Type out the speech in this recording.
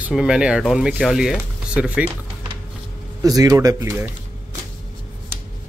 इसमें मैंने add on में क्या लिया है, सिर्फ एक ज़ीरो डेप लिया है।